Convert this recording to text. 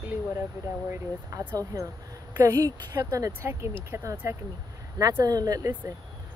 Whatever that word is. I told him, because he kept on attacking me, kept on attacking me. And I told him, listen.